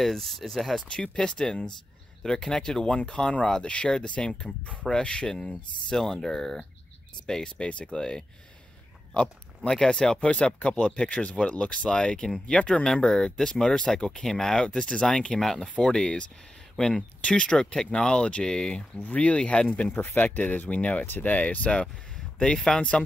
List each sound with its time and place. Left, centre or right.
0.0 s speech: centre
0.7 s speech: centre
9.7 s speech: centre
15.6 s speech: centre
19.9 s speech: left
22.1 s speech: centre